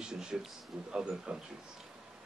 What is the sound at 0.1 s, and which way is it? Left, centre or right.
A man's voice, centre.